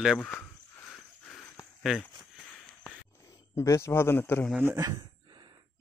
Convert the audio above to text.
Lebu. Hei. Bes bhado netar honane.